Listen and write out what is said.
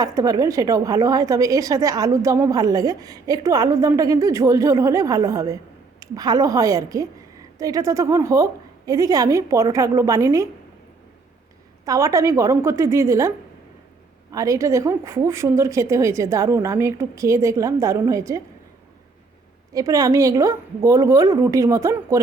রাখতে পারবেন, সেটাও ভালো হয়। তবে এর সাথে আলুর দমও ভালো লাগে। একটু আলুর দমটা কিন্তু ঝোল ঝোল হলে ভালো হবে, ভালো হয় আর কি। তো এটা ততক্ষণ হোক, এদিকে আমি পরোটাগুলো বানিয়ে নিই। তাওয়াটা আমি গরম করতে দিয়ে দিলাম। আর এটা দেখুন খুব সুন্দর খেতে হয়েছে, দারুণ। আমি একটু খেয়ে দেখলাম, দারুণ হয়েছে। এরপরে আমি এগুলো গোল গোল রুটির মতন করে।